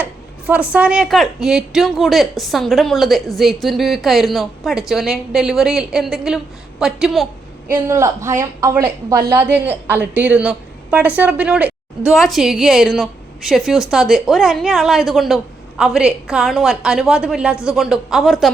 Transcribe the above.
ഫർസാനയേക്കാൾ ഏറ്റവും കൂടുതൽ സങ്കടമുള്ളത് ജെയ്ത്തൂൻ ബീവിക്കായിരുന്നു. പഠിച്ചോനെ, ഡെലിവറിയിൽ എന്തെങ്കിലും പറ്റുമോ എന്നുള്ള ഭയം അവളെ വല്ലാതെ അങ്ങ് അലട്ടിയിരുന്നു. പടച്ചറബിനോട് ദുആ ചെയ്യുകയായിരുന്നു. ഷെഫി ഉസ്താദ് ഒരു അന്യ ആളായതുകൊണ്ടും അവരെ കാണുവാൻ അനുവാദമില്ലാത്തതുകൊണ്ടും അവർ തമ്മിൽ.